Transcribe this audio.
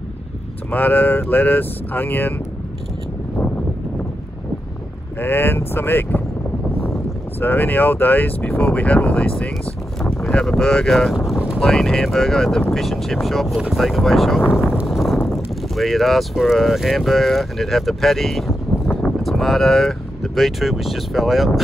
Tomato, lettuce, onion, and some egg. So in the old days, before we had all these things, we'd have a burger, plain hamburger at the fish and chip shop or the takeaway shop, where you'd ask for a hamburger and it'd have the patty, the tomato, the beetroot, which just fell out.